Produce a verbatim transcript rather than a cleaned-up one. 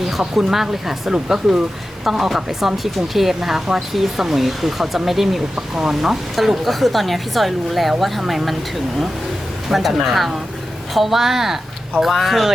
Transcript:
ขอบคุณมากเลยค่ะ สรุปก็คือต้องเอากลับไปซ่อมที่กรุงเทพนะคะ เพราะว่าที่สมุยคือเขาจะไม่ได้มีอุปกรณ์เนาะสรุปก็คือตอนนี้พี่จอยรู้แล้วว่าทำไมมันถึง มันถึงพัง เพราะว่า เพราะว่า เค